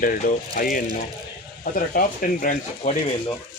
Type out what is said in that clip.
ಎರಡು IN, ಆ ಥರ ಟಾಪ್ 10 ಬ್ರ್ಯಾಂಡ್ಸ್, ವಡಿವೇಲು.